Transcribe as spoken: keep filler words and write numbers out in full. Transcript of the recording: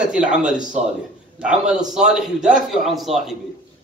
العمل الصالح. العمل الصالح يدافع عن صاحبه.